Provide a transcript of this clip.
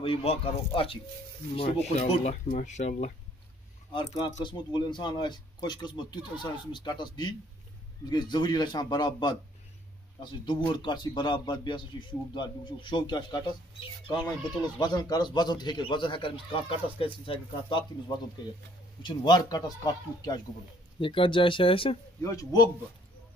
یِم وۄنۍ کَرو عاشق۔ ماشاء اللہ، ماشاء اللہ۔ اگر کانٛہہ قٕسمت وول اِنسان آسہِ، خۄش قٕسمت تیُتھ اِنسان یُس أمِس کَٹَس دی، أمِس گژھِ 2 ؤری رَچھان برابر۔ یہِ ہسا چھُ 2 وُہُر کَٹھ چھِ برابر، بیٚیہِ ہسا چھُ شوٗبدار، بیٚیہِ وٕچھِو شو کیٛاہ چھُ کَٹَس۔ کانٛہہ وَنہِ بہٕ تُلَس وزن کَرَس، وزن تہِ ہیٚکہِ، وزن ہٮ۪کان أمِس کانٛہہ کَٹَس کٔرِتھ، أمِس ہیٚکہِ نہٕ کانٛہہ طاقت أمِس وزن کٔرِتھ۔ وٕچھِن وارٕ کَٹَس کَٹھ کیُتھ کیٛاہ چھُ گوٚبرُت۔ یہِ کَتھ جایہِ چھِ اَسہِ؟ یہِ حظ چھُ ووٚگبہٕ۔